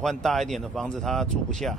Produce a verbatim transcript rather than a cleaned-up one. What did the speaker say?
换大一点的房子，他住不下。